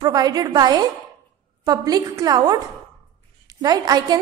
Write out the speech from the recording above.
Provided by public cloud, right? I can